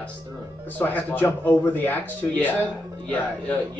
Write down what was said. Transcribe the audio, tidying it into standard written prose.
Through. So I have to jump over the axe too, you said? Yeah.